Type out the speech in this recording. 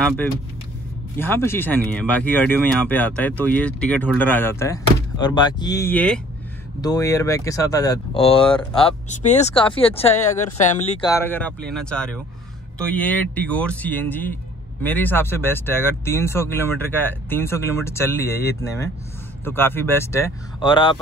यहाँ पे शीशा नहीं है, बाकी गाड़ियों में यहाँ पे आता है। तो ये टिकट होल्डर आ जाता है और बाकी ये दो एयरबैग के साथ आ जाता है। और आप स्पेस काफ़ी अच्छा है, अगर फैमिली कार अगर आप लेना चाह रहे हो तो ये टिगोर CNG मेरे हिसाब से बेस्ट है। अगर 300 किलोमीटर चल रही है ये इतने में तो काफ़ी बेस्ट है। और आप